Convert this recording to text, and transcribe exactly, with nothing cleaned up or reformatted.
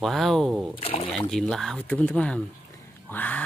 Wow, ini anjing laut teman-teman. Wow.